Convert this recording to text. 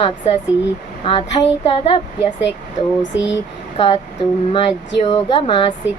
వాప్ససి అథైతదప్యశక్తోసి కర్తుం మద్యోగమాశ్రితః.